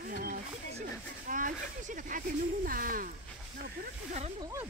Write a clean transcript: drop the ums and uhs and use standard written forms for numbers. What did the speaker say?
야, 아, 휘피씨가 다 되는구나. 나 그렇게 잘한다.